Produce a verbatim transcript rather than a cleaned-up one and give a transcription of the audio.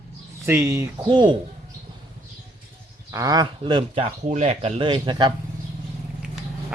สี่คู่ อ่าเริ่มจากคู่แรกกันเลยนะครับ